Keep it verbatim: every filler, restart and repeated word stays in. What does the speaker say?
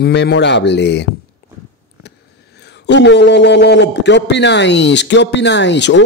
Memorable. ¿Qué opináis? ¿Qué opináis?